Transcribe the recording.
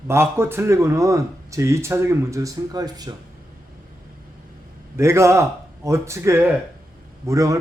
맞고 틀리고는 제2차적인 문제를 생각하십시오. 내가 어떻게 무량을